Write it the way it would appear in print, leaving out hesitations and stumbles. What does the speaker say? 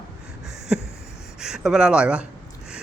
แล้วมันอร่อยปะ